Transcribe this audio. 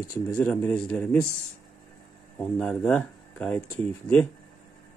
Geçilmezi Ramirezlerimiz. Onlar da gayet keyifli.